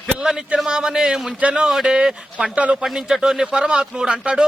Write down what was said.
పిల్లనిచ్చిన మామనే ముంచెనోడే, పంటలు పండించేటోని పరమాత్ముడు అంటాడు.